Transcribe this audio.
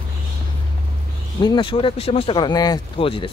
みんな省略してましたからね、当時です。